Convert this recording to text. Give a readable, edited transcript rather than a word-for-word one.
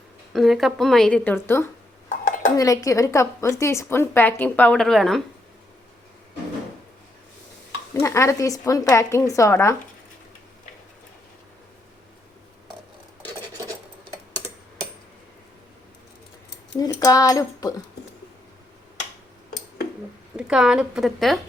ഒരു കപ്പ് മൈദ ഇട്ട് കൊടുത്തു. ഇതിലേക്ക് ഒരു teaspoon baking powder വേണം. പിന്നെ അര teaspoon baking soda. ഒരു കാലുപ്പ് ഇട്ടിട്ട്.